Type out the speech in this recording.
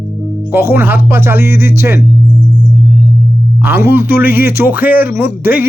কখন হাত পা চালিয়ে দিচ্ছেন, আঙুল তুলে গিয়ে চোখের মধ্যে।